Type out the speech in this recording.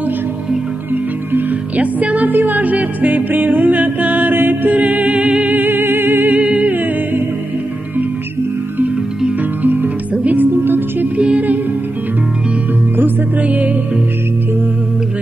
Ia seama, fiu a jertfei prin lumea care treci. Să înveți din tot ce piere cum să trăiești în